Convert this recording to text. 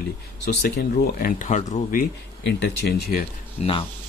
So second row and third row we interchange here. Now.